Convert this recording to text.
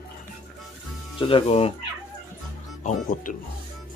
ちょっと君、あ、怒ってるの。